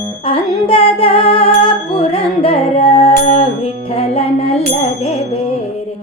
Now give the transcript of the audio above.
ಅಂದದ ಪುರಂದರ ವಿಠಲನಲ್ಲದೆ ಬೇರೆ.